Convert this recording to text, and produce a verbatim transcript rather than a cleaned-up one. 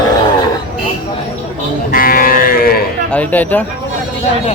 আর এটা এটা?